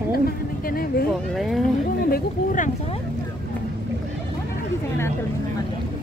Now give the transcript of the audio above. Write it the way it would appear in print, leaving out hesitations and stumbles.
Mangan ning kene wae. Boleh. Engko ngombeku kurang, so. Mana iki jangan adol minuman.